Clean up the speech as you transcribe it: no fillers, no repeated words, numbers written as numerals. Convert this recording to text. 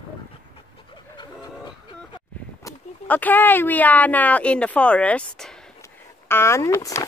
Okay, we are now in the forest and